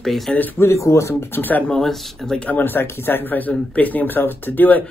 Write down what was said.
Space, and it's really cool. Some sad moments, and like he sacrifices basically himself to do it.